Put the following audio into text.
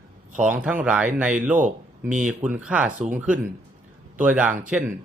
ของทั้งหลายในโลกมีคุณค่าสูงขึ้น ตัวอย่างเช่น